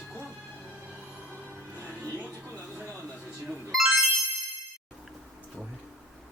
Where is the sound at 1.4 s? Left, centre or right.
Right.